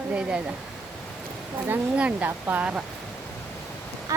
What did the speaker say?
ഇതാ ഇതാ ഇതാ അതങ്ങണ്ട പാറ.